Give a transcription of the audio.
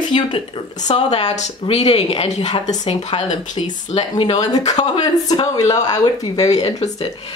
If you saw that reading and you had the same pile, then please let me know in the comments down below. I would be very interested.